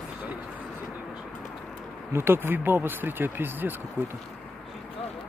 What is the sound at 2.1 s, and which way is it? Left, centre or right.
Speech, right.